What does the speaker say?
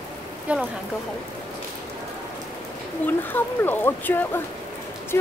一路行過去，門可羅雀啊！